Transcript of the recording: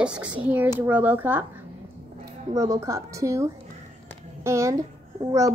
Discs. Here's RoboCop, RoboCop 2, and